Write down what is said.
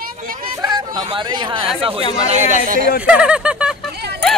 हमारे यहाँ ऐसा होली मनाया जाता है।